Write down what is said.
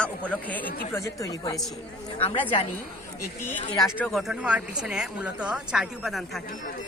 উপলক্ষে একটি প্রজেক্ট তৈরি করেছি। আমরা জানি একটি রাষ্ট্র গঠন হওয়ার পিছনে মূলত চারটি উপাদান থাকে।